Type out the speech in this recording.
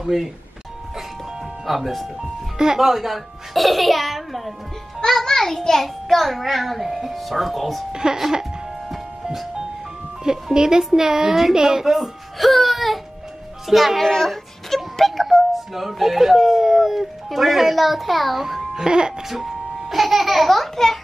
Me. I missed it. Molly got it. Yeah, Molly. Well, Molly's just going around it. Circles. Do the snow dance. She got her little peekaboo. Snow dance. And her little tail. I'm gonna put